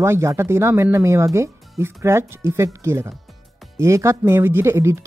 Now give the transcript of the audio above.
යට තියෙනවා මෙන්න මේ වගේ ස්ක්‍රැච් ඉෆෙක්ට් කියලා එකක්. ඒකත් මේ විදිහට එඩිට්.